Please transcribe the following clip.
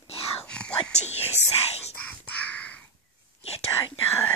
Now, what do you say? You don't know.